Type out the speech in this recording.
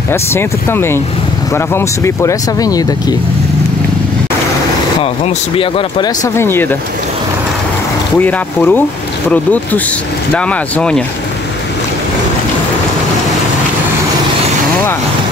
É centro também. Agora vamos subir por essa avenida aqui. Ó, vamos subir agora por essa avenida. Uirapuru, produtos da Amazônia. Vamos lá.